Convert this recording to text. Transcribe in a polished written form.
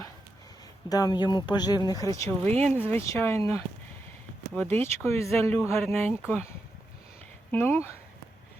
Дам йому поживних речовин, звичайно. Водичкою заллю гарненько. Ну,